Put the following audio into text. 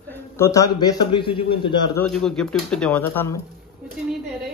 तो था बेसब्री से जी को इंतजार जो जी को गिफ्ट विफ्ट देवा था थान में। कुछ नहीं दे रहे।